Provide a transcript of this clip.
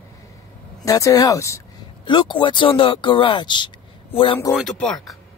That's her house. Look what's on the garage where I'm going to park.